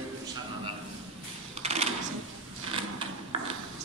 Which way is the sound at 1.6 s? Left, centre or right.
Centre.